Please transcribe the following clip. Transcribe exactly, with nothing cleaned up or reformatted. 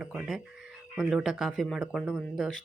ಮಾಡಿಕೊಂಡೆ. ಒಂದು ಲೋಟ ಕಾಫಿ ಮಾಡಿಕೊಂಡು ಒಂದು.